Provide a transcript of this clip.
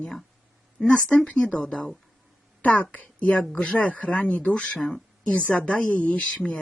Następnie dodał: tak jak grzech rani duszę i zadaje jej śmierć.